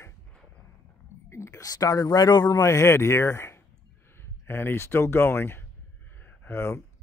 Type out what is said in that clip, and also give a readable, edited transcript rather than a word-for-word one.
Started right over my head here, and he's still going.